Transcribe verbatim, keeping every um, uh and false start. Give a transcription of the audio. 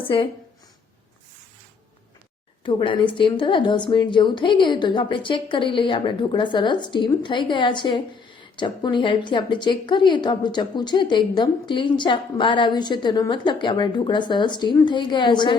ઢોકળાની steam થતાં દસ minute જેવું થઈ ગયું, તો આપણે ચેક કરી લઈએ, આપણા ઢોકળા સરસ સ્ટીમ થઈ ગયા છે. ચપ્પુની હેલ્પથી આપણે ચેક કરીએ તો આપણું ચપ્પુ છે તે એકદમ ક્લીન બહાર આવ્યું છે. તેનો મતલબ કે આપણા ઢોકળા સરસ સ્ટીમ થઈ ગયા છે.